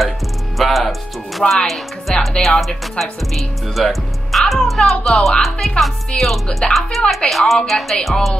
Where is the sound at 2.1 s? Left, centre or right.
Centre.